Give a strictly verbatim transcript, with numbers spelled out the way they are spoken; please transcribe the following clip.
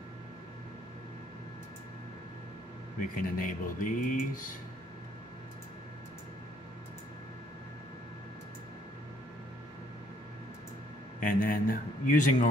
We can enable these. And then using